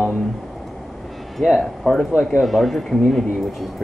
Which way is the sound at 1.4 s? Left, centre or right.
Centre.